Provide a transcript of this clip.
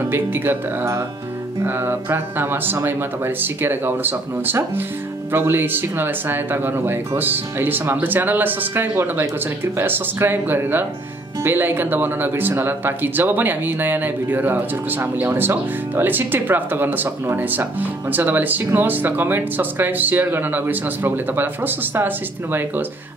व्यक्तिगत प्रार्थनामा समयमा तपाईँले सिकेर गाउन सक्नुहुन्छ। प्रभुले सिक्नलाई सहायता गर्नुभएको होस्। अहिलेसम्म हाम्रो च्यानललाई सब्सक्राइब गर्नुभएको छ भने कृपया सब्सक्राइब गरेर बेल आइकन दबाउन नबिर्सनु होला, ताकि जब पनि हामी नयाँ नयाँ भिडियोहरू हजुरको सामु ल्याउनेछौँ तपाईँले छिट्टै प्राप्त गर्न सक्नुहुनेछ। हुन्छ, तपाईँले सिक्नुहोस् र comment, subscribe, share गर्न नबिर्सनुहोस्। प्रभुले तपाईँलाई प्रशस्त आशिष दिनुभएको होस्।